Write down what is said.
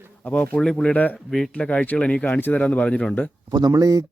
അപ്പോൾ പുള്ളിയുടെ വീട്ടിലെ കാഴ്ചകൾ എനിക്ക് കാണിച്ചു തരാമെന്ന് പറഞ്ഞിട്ടുണ്ട്. അപ്പോൾ നമ്മൾ ഈ